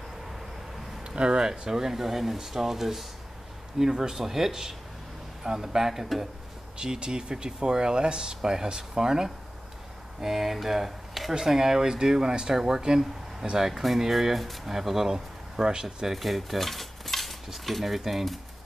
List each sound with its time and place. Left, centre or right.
1.0 s speech: right
10.2 s speech: centre
16.1 s speech: centre